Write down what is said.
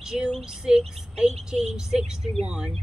June 6, 1861.